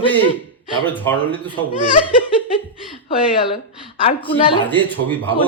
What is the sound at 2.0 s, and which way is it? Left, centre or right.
Speech, centre.